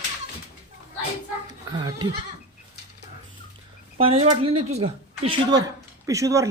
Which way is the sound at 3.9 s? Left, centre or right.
Centre.